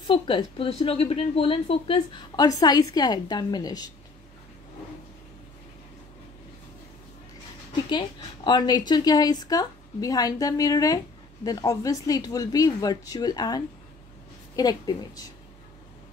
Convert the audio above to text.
Focus. Position होगी between pole and focus, और size क्या है, डायमिनिश्ड, ठीक है। और नेचर क्या है इसका, behind the mirror है, then obviously it will be virtual and erect image.